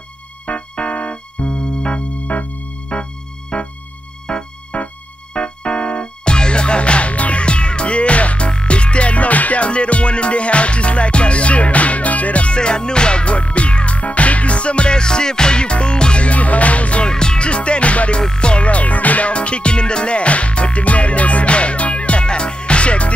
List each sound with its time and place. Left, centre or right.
0.5 s music: left
2.0 s music: left
2.9 s music: left
4.3 s music: left
4.7 s music: left
5.3 s music: left
9.6 s music: left
12.4 s music: left
16.3 s music: left
17.0 s music: left
17.5 s music: left
18.3 s music: left
19.3 s music: left